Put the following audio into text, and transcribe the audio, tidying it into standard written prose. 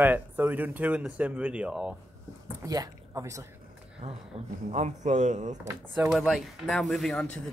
Right, so we're doing two in the same video, or? Yeah, obviously. Oh, I'm feeling this one. So we're like now moving on to the